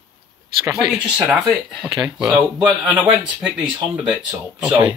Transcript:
Scrap it. Well, you just said have it. Okay, well. So, and I went to pick these Honda bits up. Okay. So.